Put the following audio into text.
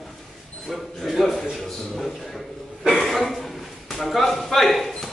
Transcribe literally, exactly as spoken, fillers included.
What, left. Fight.